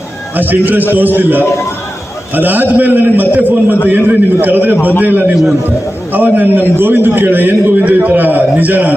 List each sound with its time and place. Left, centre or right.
0.3 s a man's voice: right
5.3 s a man's voice: centre
6.1 s a man's voice: right